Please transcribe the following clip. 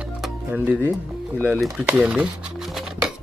And ఇది ఇలా lift చేయండి.